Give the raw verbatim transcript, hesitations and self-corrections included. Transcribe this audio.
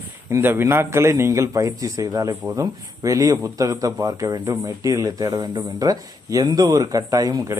இந்த வினாக்களை நீங்கள் பயிற்சி செய்தாலே போதும். வெளியே புத்தகத்தை பார்க்க வேண்டும், மெட்டீரியலை தேட வேண்டும் என்ற எந்த ஒரு கட்டாயமும் கிடையாது.